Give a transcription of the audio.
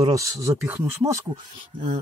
Раз запихну смазку.